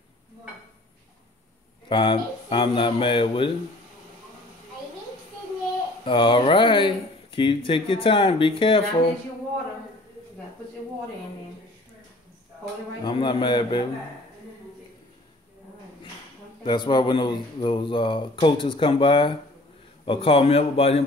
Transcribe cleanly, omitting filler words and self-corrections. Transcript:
I'm not mad with it. I'm mixing it. All right. Take your time. Be careful. Now here's your water. You got to put your water in there. Hold it right I'm not mad, baby. That's why when those coaches come by or call me up about him.